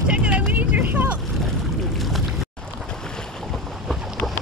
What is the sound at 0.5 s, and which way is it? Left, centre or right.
Vehicle, right.